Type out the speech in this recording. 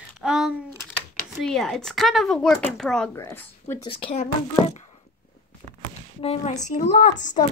So yeah, it's kind of a work in progress with this camera grip. Now you might see lots of stuff.